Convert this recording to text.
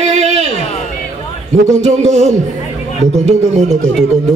Mukondongo, mukondongo, mukondongo.